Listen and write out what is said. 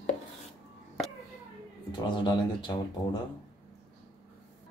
थोड़ा सा डालेंगे चावल पाउडर।